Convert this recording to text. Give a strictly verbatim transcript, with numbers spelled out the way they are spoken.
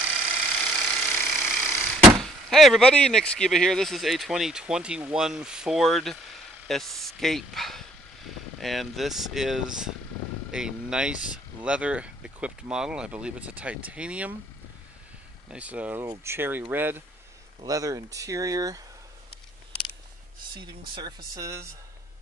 Hey everybody, Nick Skiba here. This is a twenty twenty-one Ford Escape, and this is a nice leather equipped model. I believe it's a titanium. Nice uh, little cherry red leather interior, seating surfaces.